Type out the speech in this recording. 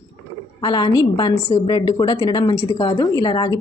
అలా అని buns, bread కూడా తినడం మంచిది కాదు. ఇలా రాగి.